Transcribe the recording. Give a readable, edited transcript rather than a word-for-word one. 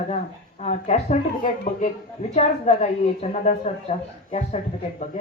Caste certificate ಬಗ್ಗೆ ವಿಚಾರಿಸಿದಾಗ, ಈ ಚನ್ನದಾಸರ್ ಕ್ಯಾಸ್ಟ್ ಸರ್ಟಿಫಿಕೇಟ್ ಬಗ್ಗೆ.